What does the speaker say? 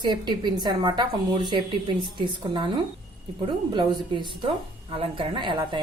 Safety pins అనమాట. ఒక 3 safety pins తీసుకున్నాను. ఇప్పుడు బ్లౌజ్ పీస్తో అలంకరణ ఎలా తయారు.